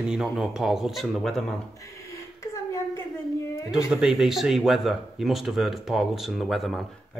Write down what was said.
Can you not know Paul Hudson, the weatherman? Because I'm younger than you. He does the BBC weather. You must have heard of Paul Hudson, the weatherman.